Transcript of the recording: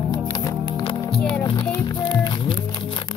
Get a paper.